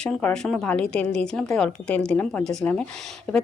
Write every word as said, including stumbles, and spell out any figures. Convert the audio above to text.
করার সময় ভালোই তেল দিয়েছিলাম, তাই অল্প তেল দিলাম পঞ্চাশ গ্রামের। এবার।